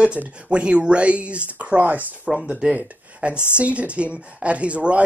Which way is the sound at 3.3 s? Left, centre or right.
Left.